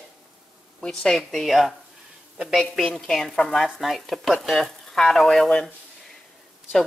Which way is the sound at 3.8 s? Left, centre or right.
Centre.